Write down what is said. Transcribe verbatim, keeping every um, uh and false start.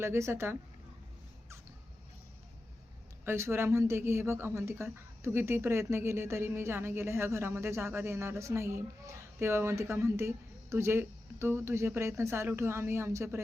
लगेच आता ऐश्वर्या म्हणते की हे बघ अवंतिका, तू किती प्रयत्न केले तरी मी जानकीला ह्या घरामध्ये जागा देणारच नाही आहे. तेव्हा अवंतिका म्हणते, तुझे तू तुझे प्रयत्न चालू ठेव, आम्ही आमचे प्रयत्न.